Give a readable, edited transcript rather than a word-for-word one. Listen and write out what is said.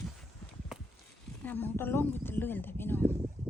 น้ำมองตะลงอยู่แต่ลื่นแต่พี่น้อง